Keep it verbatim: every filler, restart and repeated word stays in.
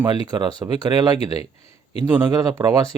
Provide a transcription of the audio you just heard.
ಮಾಲೀಕರ ಸಭೆ ಕರೆಯಲಾಗಿದೆ. ಇಂದು ನಗರದ ಪ್ರವಾಸಿ.